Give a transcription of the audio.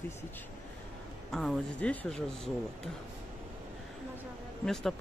Тысяч. А вот здесь уже золото. Вместо.